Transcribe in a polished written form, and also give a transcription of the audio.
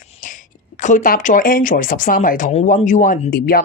佢搭載 Android 13系統， One UI 5.1。